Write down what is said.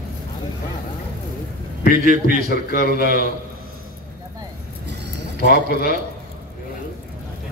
BJP ಸರ್ಕಾರದ ಪಾಪದ.